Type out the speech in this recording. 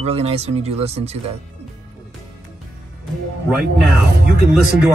Really nice when you do listen to that. Right now, you can listen to